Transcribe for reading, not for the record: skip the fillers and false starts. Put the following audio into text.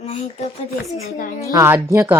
మహితోపదేశమే కానీ ఆజ్ఞ.